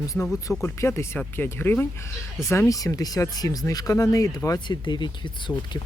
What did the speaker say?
Знову цоколь 55 гривень, замість 77, знижка на неї 29%.